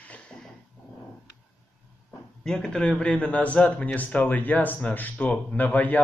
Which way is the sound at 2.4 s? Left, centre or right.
Centre.